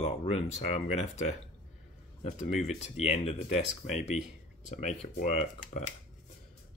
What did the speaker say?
A lot of room, so I'm going to have to move it to the end of the desk maybe to make it work. But